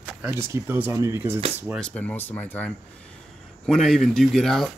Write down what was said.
I just keep those on me because it's where I spend most of my time when I even do get out.